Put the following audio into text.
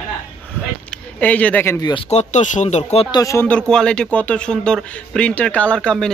এই যে দেখেন ভিউয়ার্স, কত সুন্দর, কত সুন্দর কোয়ালিটি, কত সুন্দর প্রিন্টের কালার কম্বিনেশন।